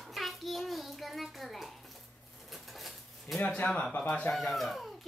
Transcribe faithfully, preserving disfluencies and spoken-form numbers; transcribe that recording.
还给你一个那个嘞。你们要加码，爸爸香香的。